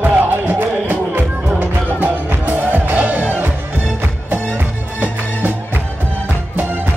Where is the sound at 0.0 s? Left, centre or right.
Right.